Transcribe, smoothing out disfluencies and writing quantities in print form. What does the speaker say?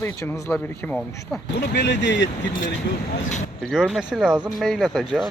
İçin hızla birikim olmuş da. Bunu belediye yetkilileri görmez. Görmesi lazım, mail atacağız.